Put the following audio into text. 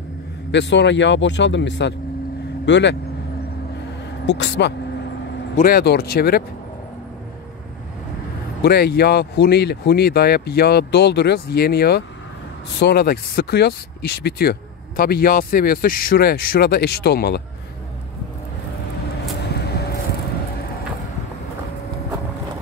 Ve sonra yağ boşaldım misal. Böyle bu kısma buraya doğru çevirip buraya yağ huni dayayıp yağı dolduruyoruz. Yeni yağı. Sonra da sıkıyoruz. İş bitiyor. Tabi yağ seviyesi şurada eşit olmalı.